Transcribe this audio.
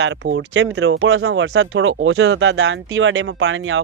ફૂટ છે મિત્રો. ઉપરવાસમાં વરસાદ થોડો ઓછો થતા દાંતીવાડા ડેમમાં પાણીની આવક.